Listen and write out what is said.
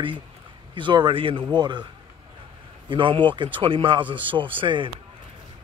He's already in the water. You know, I'm walking 20 miles in soft sand.